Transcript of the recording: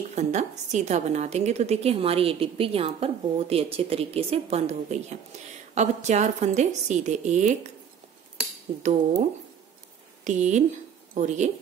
फंदा सीधा बना देंगे। तो देखिए हमारी ये डिब्बी यहाँ पर बहुत ही अच्छे तरीके से बंद हो गई है। अब 4 फंदे सीधे, 1 2 3 और ये।